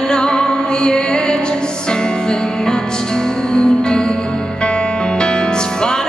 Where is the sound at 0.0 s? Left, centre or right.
Centre.